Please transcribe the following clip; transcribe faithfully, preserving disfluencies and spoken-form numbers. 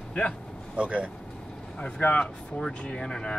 Yeah. Okay. I've got four G internet.